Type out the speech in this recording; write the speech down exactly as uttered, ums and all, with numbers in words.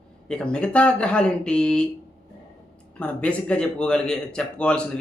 ఇక మిగతా గ్రహాలు ఏంటి మనం బేసిక్గా చెప్పుకోగలిగే చెప్పుకోవాల్సినవి?